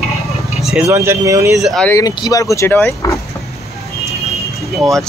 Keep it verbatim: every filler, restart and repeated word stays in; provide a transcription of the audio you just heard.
Schezwan chaat, mayonnaise. আর এখানে কি বার করছে এটা ভাই? ও আচ্ছা।